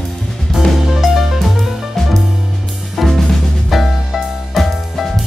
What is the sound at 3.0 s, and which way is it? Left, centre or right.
Drum kit, centre.